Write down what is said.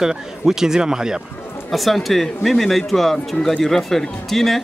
Wiki nzima mahali hapa. Asante. Mimi naitwa Mchungaji Rafael Kitine.